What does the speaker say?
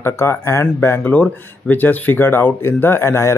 Karnataka and Bangalore, which has figured out in the NIRF.